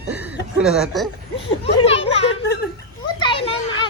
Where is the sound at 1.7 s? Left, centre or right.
Centre.